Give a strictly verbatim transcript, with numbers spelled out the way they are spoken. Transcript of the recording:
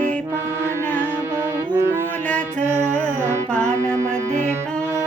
पान बहुमोलाचं, पानमध्ये.